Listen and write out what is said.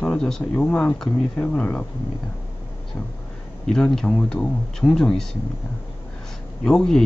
떨어져서 요만큼이 femoral nerve입니다. 그래서 이런 경우도 종종 있습니다. 여기에.